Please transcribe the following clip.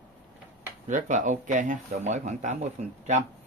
Rất là ok ha, độ mới khoảng 80%.